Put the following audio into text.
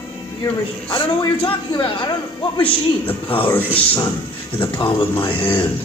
Your machine. I don't know what you're talking about. I don't. What machine? The power of the sun in the palm of my hand.